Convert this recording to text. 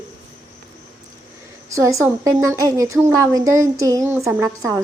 สวยสมเป็นนางเอกในทุ่งลาเวนเดอร์จริงๆสำหรับสาว